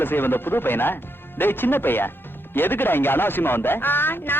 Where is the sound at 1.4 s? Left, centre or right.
Left.